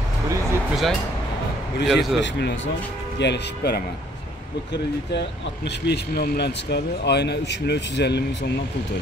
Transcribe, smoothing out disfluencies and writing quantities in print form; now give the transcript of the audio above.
170 ang. 170 million so'm kelishib beraman. Bu kreditga 65 million bilan chiqadi, oyina 3 million 350 ming so'mdan pul to'laydi.